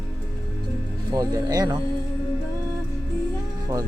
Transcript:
Folder. Ayan, oh. Folder.